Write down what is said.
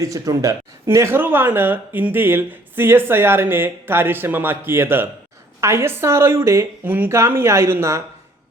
ിച്ചിട്ടുണ്ട്. നെഹ്റുവാണ് ഇന്ത്യയിൽ CSIRനെ കാര്യക്ഷമമാക്കിയത്. ISROയുടെ മുൻഗാമിയായിരുന്ന